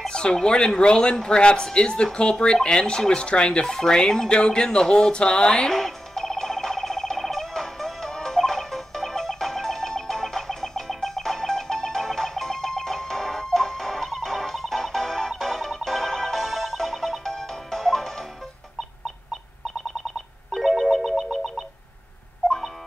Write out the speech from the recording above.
So Warden Roland perhaps is the culprit and she was trying to frame Dogen the whole time?